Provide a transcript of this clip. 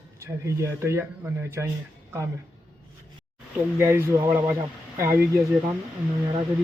ચા થઈ ગયા તૈયાર અને જઈએ કામે. તો ગાઈઝ, આવડા પાછા આવી ગયા છે કામ અને અહીંયા રાખી.